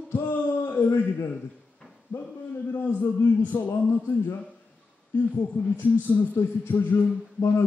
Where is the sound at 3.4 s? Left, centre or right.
Left.